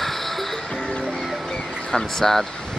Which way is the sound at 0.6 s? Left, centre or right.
Left.